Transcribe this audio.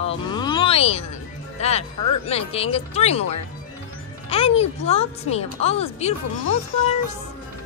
Oh man, that hurt me, Genghis. 3 more. And you blocked me of all those beautiful multipliers.